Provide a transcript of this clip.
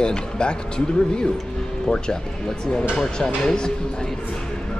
And back to the review. Pork chop. Let's see how the pork chop is. Nice.